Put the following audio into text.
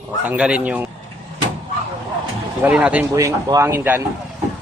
O, tanggalin natin yung buhangin dyan.